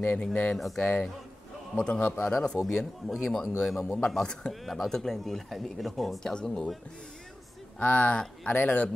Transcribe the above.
Nền, hình nền, ok. Một trường hợp rất là phổ biến, mỗi khi mọi người mà muốn đặt báo thức lên thì lại bị cái đồng hồ treo xuống ngủ. À đây là đợt.